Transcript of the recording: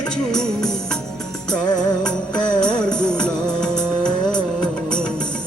টাকার গোলাম।